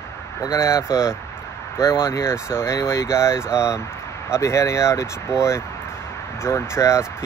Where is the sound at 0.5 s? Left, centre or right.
Left.